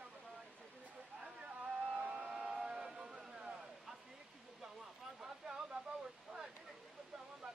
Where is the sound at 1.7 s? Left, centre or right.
Right.